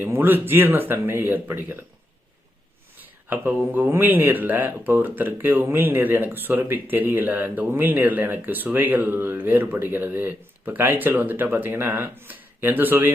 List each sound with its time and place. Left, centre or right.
0.0 s speech: right
3.0 s a sound: right
3.7 s speech: right